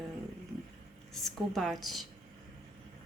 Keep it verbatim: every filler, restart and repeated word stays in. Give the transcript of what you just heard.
skubać.